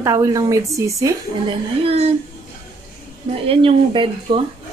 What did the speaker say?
Towel ng Maid Sisi. And then, ayan. Ayan yung bed ko.